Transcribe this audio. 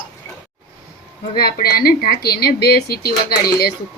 હવે આપણે આને ઢાંકીને 2 સીટી વગાડી લેશું.